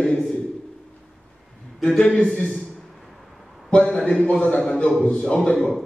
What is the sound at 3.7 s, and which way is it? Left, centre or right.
A man's voice, left.